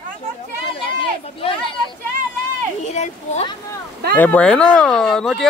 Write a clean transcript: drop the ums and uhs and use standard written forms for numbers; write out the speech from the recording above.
Mira el pop. Es bueno, no quiero.